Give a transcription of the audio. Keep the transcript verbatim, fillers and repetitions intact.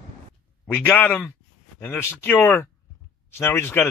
We got them, and they're secure. So now we just gotta